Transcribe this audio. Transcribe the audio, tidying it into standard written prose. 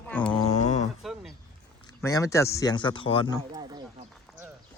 อ๋อ ไม่งั้นมันจะเสียงสะท้อนเนาะ ได้ครับ